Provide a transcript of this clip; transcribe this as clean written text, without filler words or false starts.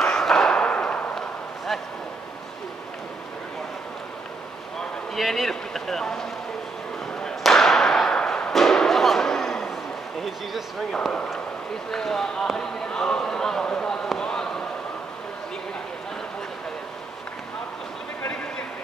ये नहीं रुकता था। He's just swinging. इसलिए आखिरी मिनट।